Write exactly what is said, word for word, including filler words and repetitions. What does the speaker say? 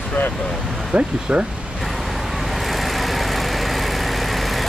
Tripod. Thank you, sir.